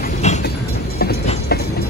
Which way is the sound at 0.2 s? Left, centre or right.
Left.